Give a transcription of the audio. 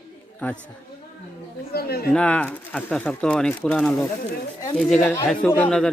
আচ্ছা, না, আক্তার সাহেব তো অনেক পুরানো লোক এই জায়গায়, হ্যাঁ, চোখের নজর।